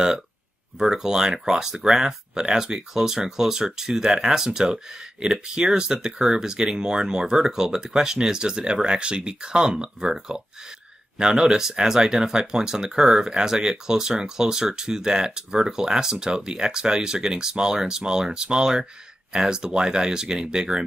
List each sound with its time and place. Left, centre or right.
0.7 s speech: centre